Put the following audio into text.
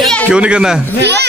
क्यों नहीं करना है?